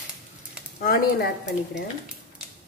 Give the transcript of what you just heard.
Onion add பண்ணிக்கிறேன்.